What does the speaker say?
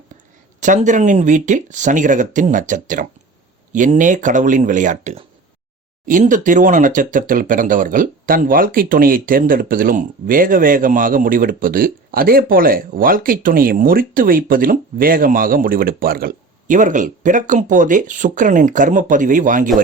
சந்திரனின் வீட்டில் சனி கிரகத்தின் நட்சத்திரம். என்னே கடவுளின் விளையாட்டு. இந்த திருவோண நட்சத்திரத்தில் பிறந்தவர்கள் தன் வாழ்க்கை துணையை தேர்ந்தெடுப்பதிலும் வேக வேகமாக முடிவெடுப்பது, அதே போல வாழ்க்கை துணையை முறித்து வைப்பதிலும் வேகமாக முடிவெடுப்பார்கள். இவர்கள் பிறக்கும் போதே சுக்கிரனின் கர்ம பதிவை வாங்கி.